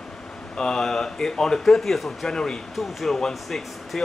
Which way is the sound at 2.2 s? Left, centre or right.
Centre.